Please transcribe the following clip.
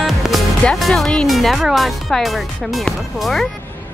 Definitely never watched fireworks from here before.